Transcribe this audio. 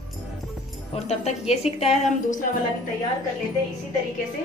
और तब तक ये सिकता है, हम दूसरा वाला भी तैयार कर लेते हैं इसी तरीके से।